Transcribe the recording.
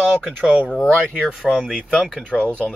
All controlled right here from the thumb controls on the